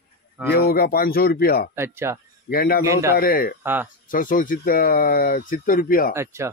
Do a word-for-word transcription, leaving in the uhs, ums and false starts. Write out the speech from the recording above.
ये होगा पाँच सौ रुपया। अच्छा। गेंडा नौ तारे। हाँ। छह सौ सित्तर रुपया। अच्छा।